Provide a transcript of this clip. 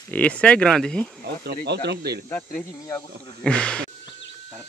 Esse é grande, hein? Olha o tronco dele. Dá 3 de mim a grossura dele. Cara.